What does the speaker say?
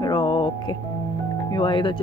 이렇게 이 아이들.